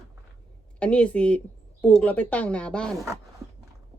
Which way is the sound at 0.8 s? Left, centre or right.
Centre.